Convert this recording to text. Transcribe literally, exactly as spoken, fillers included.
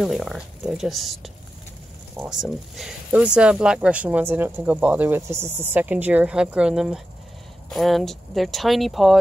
Really are. They're just awesome. Those uh, black Russian ones I don't think I'll bother with. This is the second year I've grown them, and they're tiny pods.